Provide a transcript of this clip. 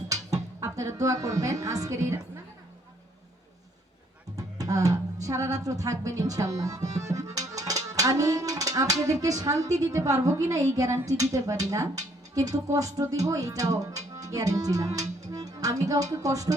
আপনারা দোয়া করবেন। আজকের এই সারা রাত্র থাকবেন ইনশাল্লাহ। আমি আপনাদেরকে শান্তি দিতে পারবো কিনা এই গ্যারান্টি দিতে পারি না, কিন্তু কষ্ট দিব এটাও গ্যারান্টি না। আমি কাউকে কষ্ট।